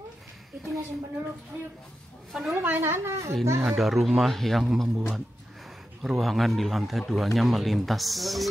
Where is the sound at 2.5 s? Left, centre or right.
Right.